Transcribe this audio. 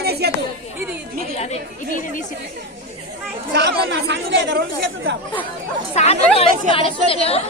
చేతు. రెండు చేతులు చాపు.